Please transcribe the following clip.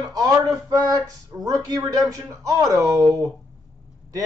Artifacts Rookie Redemption Auto.